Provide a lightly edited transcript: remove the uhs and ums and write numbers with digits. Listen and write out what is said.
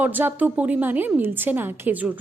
পর্যাপ্ত পরিমাণে মিলছে না খেজুর।